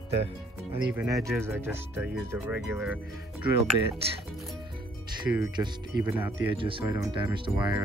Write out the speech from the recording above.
The uneven edges, I just used a regular drill bit to just even out the edges so I don't damage the wire.